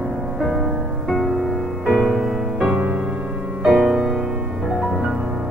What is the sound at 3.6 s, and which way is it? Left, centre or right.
Music, centre.